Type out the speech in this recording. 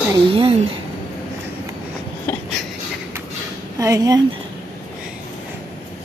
Ayan. Ayan.